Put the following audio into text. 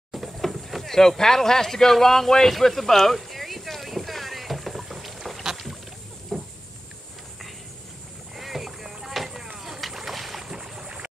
So paddle has to go long ways with the boat. There you go. You got it. There you go. Good job.